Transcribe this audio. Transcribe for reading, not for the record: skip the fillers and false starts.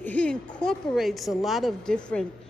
He incorporates a lot of different